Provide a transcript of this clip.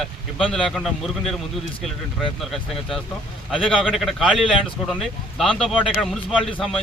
ఇబ్బంది లేకుండా మురుగునీరు ముందుకు తీసుకెళ్లేటువంటి ప్రయత్నాలు ఖచ్చితంగా చేస్తాం. అదే కాకుండా ఇక్కడ ఖాళీ ల్యాండ్స్ కూడా ఉన్నాయి. దాంతోపాటు ఇక్కడ మున్సిపాలిటీకి సంబంధించి.